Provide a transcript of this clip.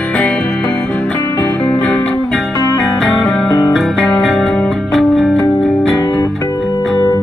(no speech)